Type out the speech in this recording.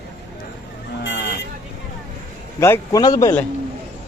गाय कोणाच बैल आहे?